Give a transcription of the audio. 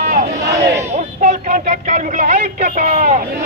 Municipal contract కార్మికుల ఐక్యత.